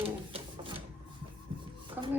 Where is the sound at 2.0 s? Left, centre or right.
Centre.